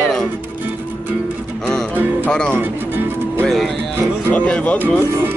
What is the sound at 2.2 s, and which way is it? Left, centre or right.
Speech, centre.